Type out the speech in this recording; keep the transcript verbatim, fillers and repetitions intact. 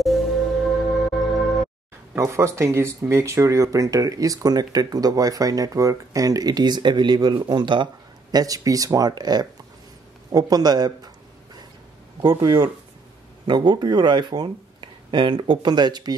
Now first thing is, make sure your printer is connected to the Wi-Fi network and it is available on the H P Smart app. Open the app, go to your now go to your iPhone and open the H P.